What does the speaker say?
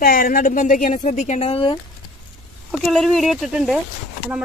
പേര നടുമ്പോൾ എന്തൊക്കെയാണ് ശ്രദ്ധിക്കേണ്ടത് ഒക്കെയുള്ളൊരു വീഡിയോ ഇട്ടിട്ടുണ്ട്. നമ്മുടെ